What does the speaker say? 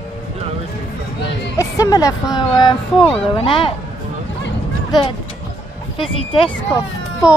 It's similar for 4 though, isn't it? The fizzy disc or 4.